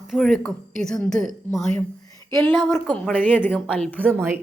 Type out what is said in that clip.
അപ്പോഴേക്കും ഇതെന്ത് മായം? എല്ലാവർക്കും വളരെയധികം അത്ഭുതമായി.